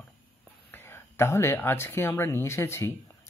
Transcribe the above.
তাহলে আজকে আমরা নিয়ে এসেছি